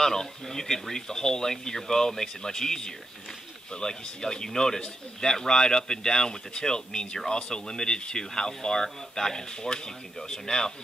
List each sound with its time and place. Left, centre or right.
0.0 s speech: centre